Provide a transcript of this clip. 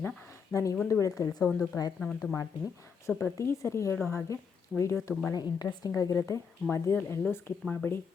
ನಾನು ಈ ಒಂದು ವೇಳೆ ತಿಳಿಸೋ ಒಂದು ಪ್ರಯತ್ನವಂತೂ ಮಾಡ್ತೀನಿ. ಸೊ ಪ್ರತಿ ಸರಿ ಹೇಳೋ ಹಾಗೆ ವಿಡಿಯೋ ತುಂಬಾ ಇಂಟ್ರೆಸ್ಟಿಂಗ್ ಆಗಿರುತ್ತೆ, ಮಧ್ಯದಲ್ಲಿ ಎಲ್ಲೂ ಸ್ಕಿಪ್ ಮಾಡಬೇಡಿ.